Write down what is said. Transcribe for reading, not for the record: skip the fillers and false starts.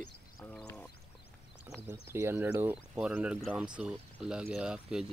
300, 400 grams, అలాగే half KG.